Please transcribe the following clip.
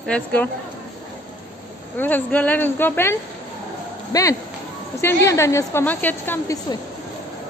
Let's go. Let us go, let us go, Ben. Ben, usiingie ndani ya supermarket, come this way.